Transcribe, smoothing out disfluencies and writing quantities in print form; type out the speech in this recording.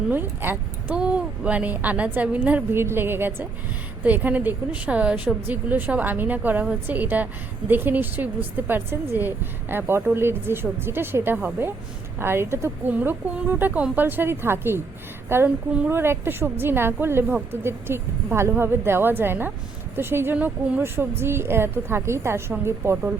এত মানে আনাচ আমিনার ভিড় লেগে গেছে। তো এখানে দেখুন সবজিগুলো সব আমিনা করা হচ্ছে। এটা দেখে নিশ্চয়ই বুঝতে পারছেন যে পটলের যে সবজিটা সেটা হবে। আর এটা তো কুমড়োটা কম্পালসারি থাকেই, কারণ কুমড়োর একটা সবজি না করলে ভক্তদের ঠিক ভালোভাবে দেওয়া যায় না। তো সেই জন্য কুমড়োর সবজি তো থাকেই, তার সঙ্গে পটল।